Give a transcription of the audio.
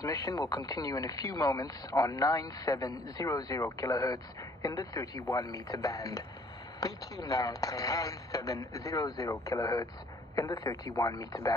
Transmission will continue in a few moments on 9700 kilohertz in the 31 meter band. Retune now to 9700 kilohertz in the 31 meter band.